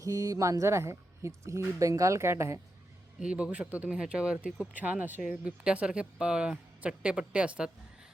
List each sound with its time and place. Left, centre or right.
0.0 s speech: right
3.2 s speech: centre
4.7 s speech: right
5.6 s speech: centre